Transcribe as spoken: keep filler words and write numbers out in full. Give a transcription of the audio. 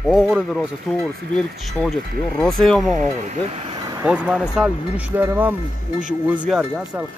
Og'ridi rosa, to'g'risi, berkitish hojati yo'q. Rosa yomon og'ridi. Hozir mana sal yurishlarim ham уже o'zgargan, sal.